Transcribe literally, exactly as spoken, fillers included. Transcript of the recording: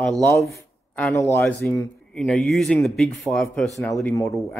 I love analyzing, you know, using the big five personality model.